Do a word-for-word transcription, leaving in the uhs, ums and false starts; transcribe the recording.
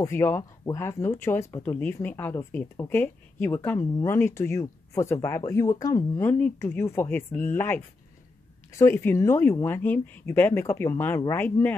Of y'all will have no choice but to leave me out of it, okay? He will come running to you for survival. He will come running to you for his life. So if you know you want him, you better make up your mind right now.